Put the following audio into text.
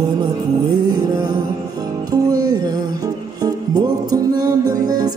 Na poeira, poeira, morto na beleza.